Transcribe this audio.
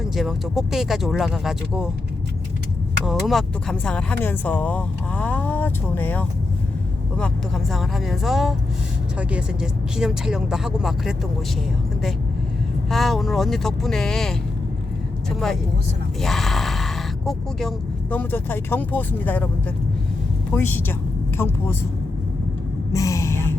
이제 막 저 꼭대기까지 올라가 가지고 음악도 감상을 하면서, 아, 좋네요. 음악도 감상을 하면서 저기에서 이제 기념 촬영도 하고 막 그랬던 곳이에요. 근데 아, 오늘 언니 덕분에 정말 이야, 꽃 구경 너무 좋다. 이 경포호수입니다, 여러분들. 보이시죠? 경포호수. 네.